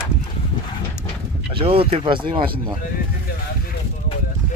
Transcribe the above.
Shu tepasidagi mana shundan.